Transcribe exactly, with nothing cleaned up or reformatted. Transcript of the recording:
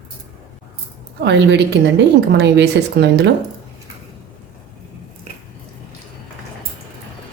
Oil వేడెక్కిందండి. ఇంకా మనం ఇవి వేసేసుకుందాం ఇందులో.